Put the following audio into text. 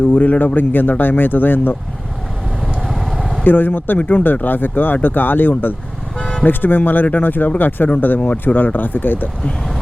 ఊరు వెళ్ళేటప్పుడు ఇంకెంత టైం అవుతుందో ఏందో. ఈరోజు మొత్తం ఇటు ఉంటుంది ట్రాఫిక్, అటు ఖాళీ ఉంటుంది. నెక్స్ట్ మేము మళ్ళీ రిటర్న్ వచ్చేటప్పుడు అటు సైడ్ ఉంటుంది ఏమో, అటు చూడాలి ట్రాఫిక్ అయితే.